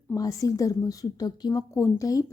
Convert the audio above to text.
मासिक धर्म, सूतक किंवा कोणत्याही.